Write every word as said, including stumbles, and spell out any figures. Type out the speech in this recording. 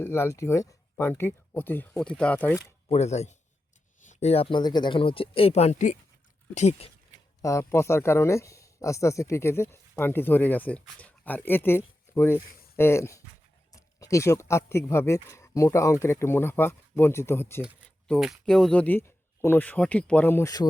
লালটি হয়ে পানটি অতি অতি তাড়াতাড়ি পড়ে যায়। এই আপনাদেরকে দেখানো হচ্ছে, এই পানটি ঠিক পচার কারণে আস্তে আস্তে পেকেছে, পানটি ধরে গেছে। আর এতে করে কৃষক আর্থিকভাবে মোটা অঙ্কের একটি মুনাফা বঞ্চিত হচ্ছে। তো কেউ যদি কোনো সঠিক পরামর্শ।